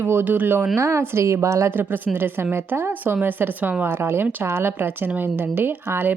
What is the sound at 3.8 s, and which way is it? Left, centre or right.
Speech, right.